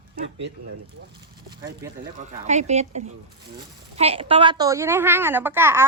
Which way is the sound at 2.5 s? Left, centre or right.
Centre.